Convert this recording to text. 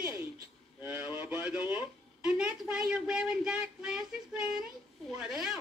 Age. Alibi the wolf. And that's why you're wearing dark glasses, Granny? What else?